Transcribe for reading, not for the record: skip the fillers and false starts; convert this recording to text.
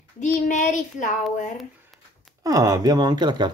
Di Mary Flower. Ah, abbiamo anche la carta.